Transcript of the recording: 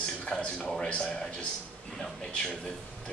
It was kind of through the whole race. I just made sure that